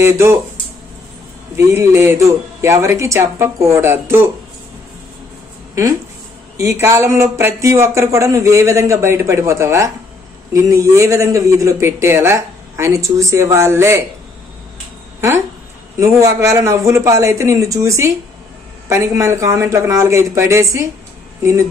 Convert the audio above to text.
లేదు, వీల్లేదు, ఎవరికి చెప్పకూడదు. ఈ కాలంలో ప్రతి ఒక్కరు కూడా నువ్వు ఏ విధంగా బయటపడిపోతావా, నిన్ను ఏ విధంగా వీధిలో పెట్టేయాలా అని చూసేవాళ్ళే. నువ్వు ఒకవేళ నవ్వుల పాలైతే నిన్ను చూసి పనికి మళ్ళీ కామెంట్లు ఒక 4-5 పడేసి నిన్ను.